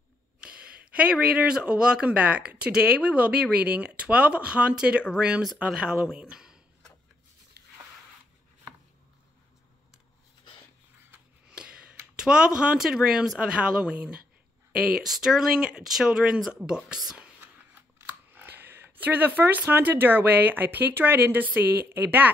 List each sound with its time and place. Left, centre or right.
0.4 s speech: centre
11.5 s a sound: centre
12.2 s speech: centre
17.9 s a woman's voice: right